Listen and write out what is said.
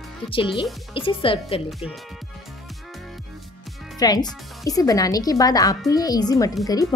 तो चलिए इसे सर्व कर लेते हैं। फ्रेंड्स, इसे बनाने के बाद आपको ये easy mutton curry.